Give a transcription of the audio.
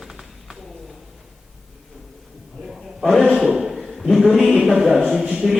А решту лікарі і так далі, і вчителі.